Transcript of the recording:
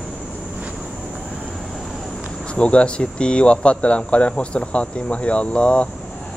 Semoga Siti wafat dalam keadaan husnul khatimah ya Allah.